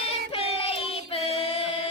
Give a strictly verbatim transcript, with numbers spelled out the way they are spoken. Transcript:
플레이브.